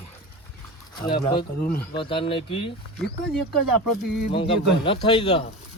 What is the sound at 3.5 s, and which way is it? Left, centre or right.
Speech, right.